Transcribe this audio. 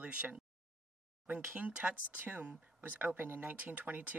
When King Tut's tomb was opened in 1922.